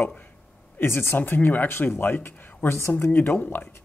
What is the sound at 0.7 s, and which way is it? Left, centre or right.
Speech, left.